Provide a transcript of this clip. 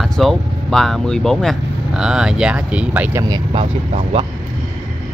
Số 34 nha. Giá chỉ 700.000 bao ship toàn quốc.